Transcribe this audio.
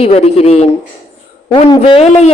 வருகிறேன். உன் வேலையை.